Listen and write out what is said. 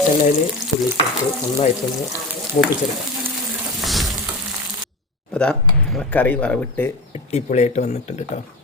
എണ്ണയിൽ ഉള്ളിട്ടിട്ട് നന്നായിട്ടൊന്ന് മൂപ്പിച്ചെടുക്കാം. അപ്പോൾ അതാ നമ്മളെ കറി വറവിട്ട് അടിപൊളിയായിട്ട് വന്നിട്ടുണ്ട് കേട്ടോ.